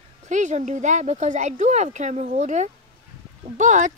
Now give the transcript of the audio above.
Please don't do that because I do have a camera holder, but